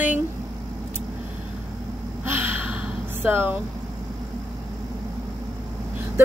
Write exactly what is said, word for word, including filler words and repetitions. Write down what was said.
So the